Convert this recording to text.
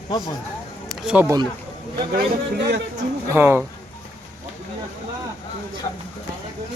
সব বন্ধ। হ্যাঁ।